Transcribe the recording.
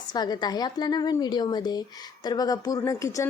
स्वागत आहे आपल्या नवीन व्हिडिओमध्ये. तर बघा, पूर्ण किचन.